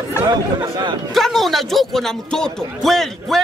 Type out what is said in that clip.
Kama unajua uko na mtoto kweli kweli.